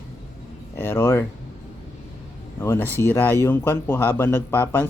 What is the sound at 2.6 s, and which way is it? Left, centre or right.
Speech, centre.